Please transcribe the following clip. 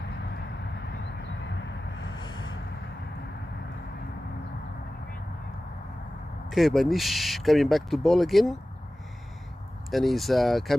Okay, Banish coming back to bowl again, and he's coming.